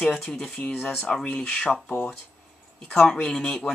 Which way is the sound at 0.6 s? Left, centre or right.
Left.